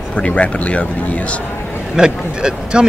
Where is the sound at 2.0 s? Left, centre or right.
Centre.